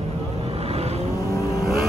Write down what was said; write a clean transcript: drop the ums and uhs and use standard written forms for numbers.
(no speech)